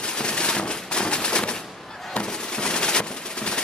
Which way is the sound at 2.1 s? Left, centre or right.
Left.